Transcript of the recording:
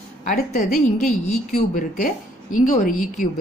அடுத்தது இங்கே இ கியூப் இருக்குது, இங்கே ஒரு இ கியூப்.